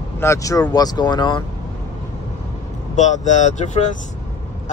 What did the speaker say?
Not sure what's going on, but the difference.